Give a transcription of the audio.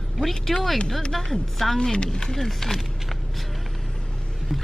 What are you doing? 那很脏哎，你真的是。